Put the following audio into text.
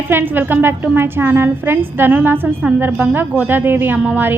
Friends, welcome back to my channel. Friends, ధనుర్మాసం సందర్భంగా గోదాదేవి అమ్మవారి